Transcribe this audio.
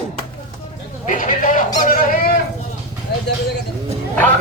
বিসমিল্লাহির রহমানির রহিম।